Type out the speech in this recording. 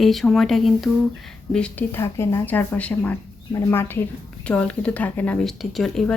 এই সময়টা কিন্তু বৃষ্টি থাকে না, চারপাশে মাঠ, মানে মাঠের জল কিন্তু থাকে না বৃষ্টির জল। এবার।